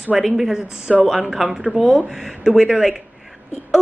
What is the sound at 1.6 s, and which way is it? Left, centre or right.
Speech, right.